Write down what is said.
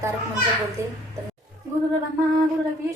तारक मंत्र बोलते. तर गुरुर्ब्रह्मा गुरुर्विष्णू.